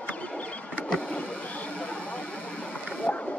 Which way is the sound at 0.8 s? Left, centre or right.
Centre.